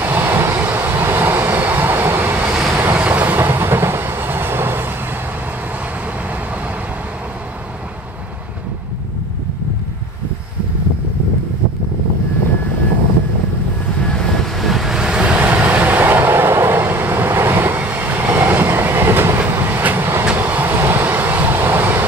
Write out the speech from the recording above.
(no speech)